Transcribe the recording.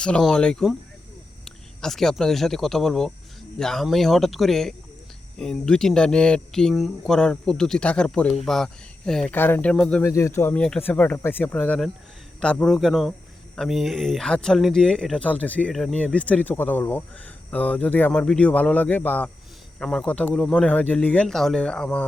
আসসালামু আলাইকুম। আজকে আপনাদের সাথে কথা বলবো যে আমি হঠাৎ করে দুই তিনটা নেটিং করার পদ্ধতি থাকার পরেও বা কারেন্টের মাধ্যমে যেহেতু আমি একটা সেপারেটর পাইছি আপনারা জানেন, তারপরেও কেন আমি এই হাত চালনি দিয়ে এটা চালতেছি, এটা নিয়ে বিস্তারিত কথা বলবো। যদি আমার ভিডিও ভালো লাগে বা আমার কথাগুলো মনে হয় যে লিগেল, তাহলে আমার।